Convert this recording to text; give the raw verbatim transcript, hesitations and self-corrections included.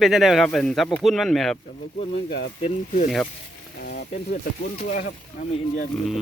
เป็นจังไดครับเป็นสรรพคุณมันไหมครับ สรรพคุณมันก็เป็นพืช นี่ครับ อ่าเป็นพืชตระกูลถั่วครับน้ำมันอินเดีย อื